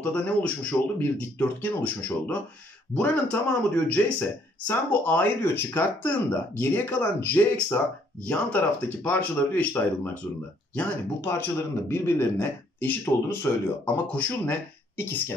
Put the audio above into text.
Noktada ne oluşmuş oldu? Bir dikdörtgen oluşmuş oldu. Buranın tamamı diyor C ise sen bu A'yı diyor çıkarttığında geriye kalan C eksi A yan taraftaki parçaları diyor eşit ayrılmak zorunda. Yani bu parçaların da birbirlerine eşit olduğunu söylüyor. Ama koşul ne? İkizkenar.